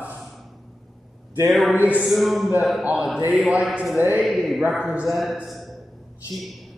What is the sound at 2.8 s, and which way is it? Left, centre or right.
Speech, centre.